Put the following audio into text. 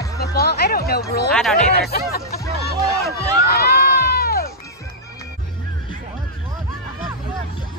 Football? I don't know rules. I don't either.